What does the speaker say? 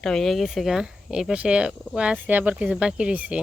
হয়ে গেছে গা, এই পাশে আছে আবার কিছু বাকি রয়েছে।